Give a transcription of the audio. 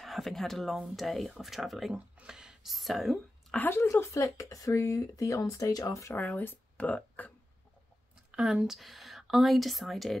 Having had a long day of travelling. So I had a little flick through the Onstage After Hours book and I decided